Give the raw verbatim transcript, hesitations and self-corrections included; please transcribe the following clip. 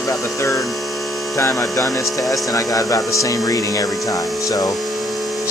About the third time I've done this test, and I got about the same reading every time. So.